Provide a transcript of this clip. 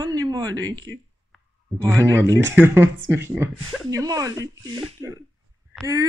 Он не маленький. У тебя маленький рот смешной. Не маленький. Я